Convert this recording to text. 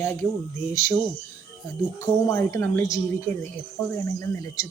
വൈരാഗ്യവും ദേഷ്യവും ദുഃഖവുമായിട്ട് നമ്മൾ ജീവിക്കരുത്. എപ്പോൾ വേണമെങ്കിലും നിലച്ചു.